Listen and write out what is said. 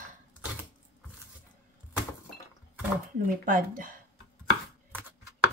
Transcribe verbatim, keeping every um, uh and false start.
Oh, lumipad.